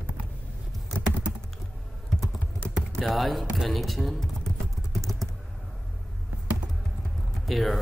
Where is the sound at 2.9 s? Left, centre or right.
Centre.